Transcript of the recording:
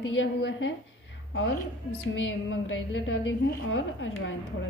दिया हुआ है और उसमें मंगरैला डाली हूँ और अजवाइन थोड़ा।